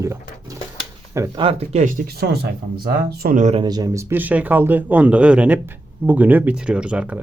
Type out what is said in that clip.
Evet, artık geçtik son sayfamıza. Son öğreneceğimiz bir şey kaldı. Onu da öğrenip bugünü bitiriyoruz arkadaşlar.